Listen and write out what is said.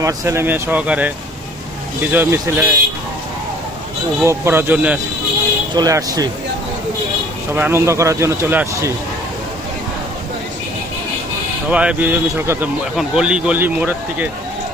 আমার ছেলে মেয়ে সহকারে বিজয় মিছিলে উপভোগ করার জন্য চলে আসছি, সবাই আনন্দ করার জন্য চলে আসছি। সবাই বিজয় মিছিল করতে এখন গলি গলি মোড়ের থেকে।